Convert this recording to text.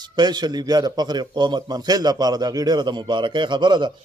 سپیشلی بیا د فخر قوم اتمانخیل لپاره د هغې ډېره د مبارکۍ خبره ده.